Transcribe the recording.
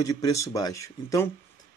De preço baixo. Então,